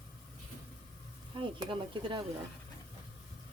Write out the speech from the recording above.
향이 기가 막히더라고요.